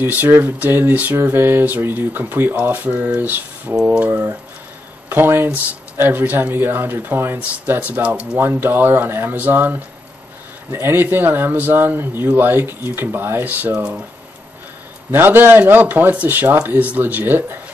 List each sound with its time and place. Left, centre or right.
0.0 s speech: right
4.1 s speech: right; by 8.4 s centre
8.4 s speech: right
15.0 s speech: right